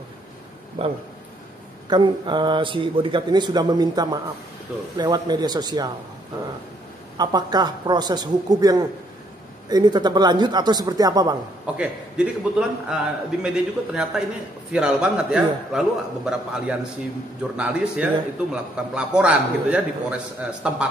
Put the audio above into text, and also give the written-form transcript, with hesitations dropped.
Bang, kan si bodyguard ini sudah meminta maaf lewat media sosial. Apakah proses hukum yang ini tetap berlanjut atau seperti apa, Bang? Oke, jadi kebetulan di media juga ternyata ini viral banget ya. Lalu beberapa aliansi jurnalis ya itu melakukan pelaporan gitu ya di Polres setempat.